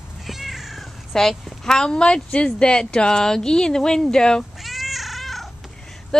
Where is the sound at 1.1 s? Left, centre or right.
Centre.